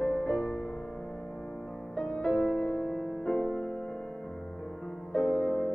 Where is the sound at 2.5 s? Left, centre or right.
Left.